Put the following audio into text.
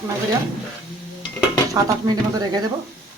না করে 7-8 মিনিটের মতো রেখে দেবো।